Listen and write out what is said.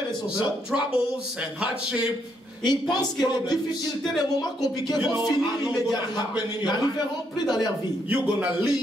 Et Sauveur. So troubles and hardship, Ils pensent que les difficultés, les moments compliqués vont finir immédiatement, n'arriveront plus dans leur vie. You're gonna live.